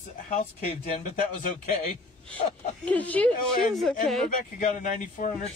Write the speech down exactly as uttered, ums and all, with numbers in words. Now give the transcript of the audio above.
House caved in, but that was okay. Cause she, she Oh, and, was okay. And Rebecca got a ninety-four on her.